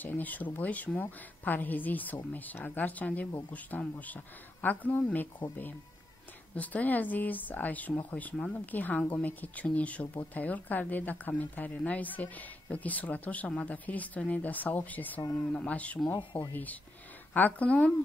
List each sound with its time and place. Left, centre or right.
0.0 s speech: left